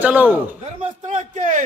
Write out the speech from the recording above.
ಚಲೋ. ಧರ್ಮಸ್ಥಳಕ್ಕೆ.